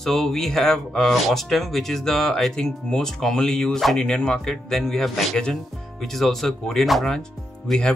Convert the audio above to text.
So we have Osstem, which is the, I think, most commonly used in Indian market. Then we have Bangejan, which is also a Korean branch. We have